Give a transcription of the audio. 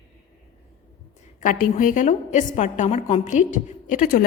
Cutting হয়ে গেল, S পার্টটা আমার কমপ্লিট। এটা চলে।